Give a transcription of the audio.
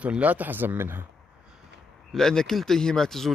لا تحزن منها، لأن كلتيهما تزول.